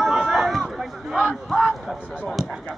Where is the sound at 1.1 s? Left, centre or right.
Centre.